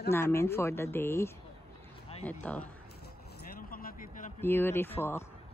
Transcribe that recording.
Namin for the day. Ito. Beautiful.